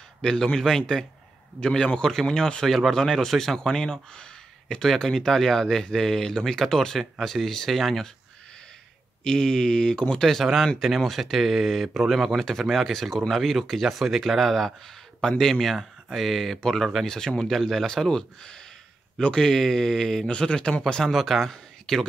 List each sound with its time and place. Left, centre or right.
0.2 s speech: centre
9.2 s speech: centre
10.4 s a man's voice: centre